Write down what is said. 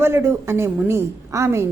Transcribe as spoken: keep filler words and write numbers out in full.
దేవలుడు అనే ముని ఆమె.